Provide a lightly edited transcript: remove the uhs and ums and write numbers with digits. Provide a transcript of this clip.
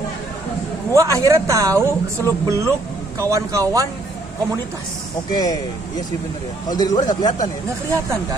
Gua akhirnya tahu seluk-beluk kawan-kawan komunitas. Oke, iya sih bener ya. Kalau dari luar nggak kelihatan ya? Nggak kelihatan kan?